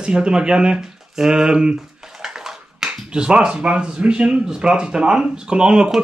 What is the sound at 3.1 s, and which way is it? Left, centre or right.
Speech, right.